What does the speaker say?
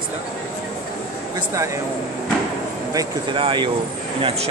Questo è un vecchio telaio in acciaio.